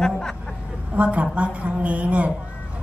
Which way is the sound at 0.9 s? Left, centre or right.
Right.